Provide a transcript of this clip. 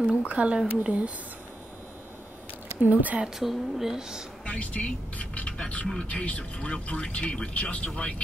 New color, who this? New tattoo, this. Iced tea? That smooth taste of real fruit tea with just the right.